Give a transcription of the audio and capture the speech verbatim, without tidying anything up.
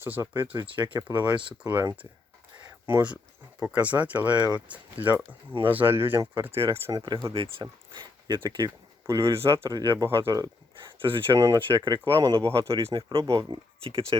Запитують, як я поливаю сукуленти. Можу показати, але от для, на жаль, людям в квартирах це не пригодиться. Є такий пульверизатор, я багато, це, звичайно, наче як реклама, але багато різних пробував, тільки цей.